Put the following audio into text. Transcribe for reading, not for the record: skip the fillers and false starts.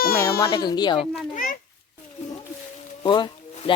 แม่น้องมอสได้ครึ่งเดียว โอ้ย